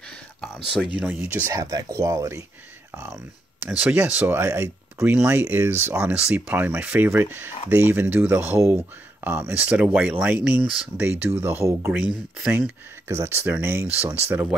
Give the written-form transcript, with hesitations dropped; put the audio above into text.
So, you know, you just have that quality. And so, yeah, so I Greenlight is honestly probably my favorite. They even do the whole, instead of White Lightnings, they do the whole green thing because that's their name. So instead of